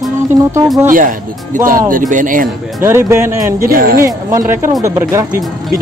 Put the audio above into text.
Anti narkoba. Iya, dari BNN. Dari BNN. Jadi ini Moonraker udah bergerak di bidang